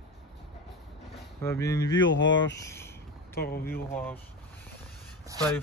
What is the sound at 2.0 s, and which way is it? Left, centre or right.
Speech, left.